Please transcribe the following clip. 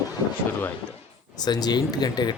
ಶುರುವಾಯಿತು. ಸಂಜೆ 8 ಗಂಟೆಗೆ.